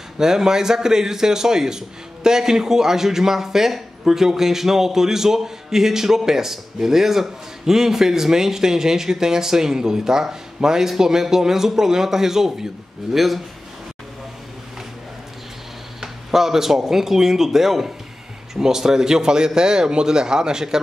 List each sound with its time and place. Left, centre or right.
0.2 s a man's voice: centre
16.0 s a man's voice: centre